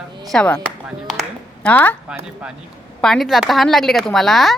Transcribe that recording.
शाबा. हा, पाणी तहान लागले का तुम्हाला?